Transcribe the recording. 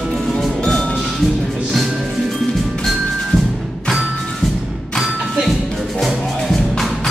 What else is there to say? I think, therefore I am.